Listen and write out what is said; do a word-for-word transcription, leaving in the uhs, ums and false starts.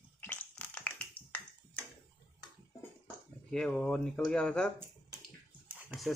देखिए वो निकल गया उधर। ऐसे।